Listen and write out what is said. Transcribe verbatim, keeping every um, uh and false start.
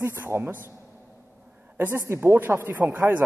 Nichts Frommes. Es ist die Botschaft, die vom Kaiser